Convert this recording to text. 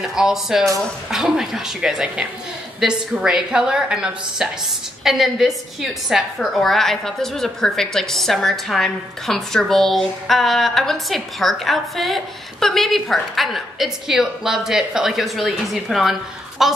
And also, oh my gosh, you guys, I can't. This gray color, I'm obsessed. And then this cute set for Aura. I thought this was a perfect like summertime, comfortable, I wouldn't say park outfit, but maybe park. I don't know. It's cute, loved it. Felt like it was really easy to put on.